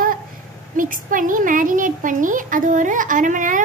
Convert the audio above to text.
Mix பண்ணி marinate பண்ணி அது ஒரு அரை மணி நேரம்.